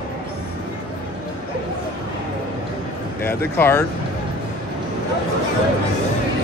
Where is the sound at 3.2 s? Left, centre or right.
Centre.